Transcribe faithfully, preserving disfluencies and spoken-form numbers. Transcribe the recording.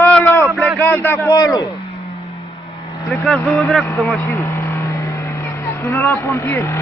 Acolo, plecați de acolo! Plecați, dă-o dracu de mașină. Sună la pompieri.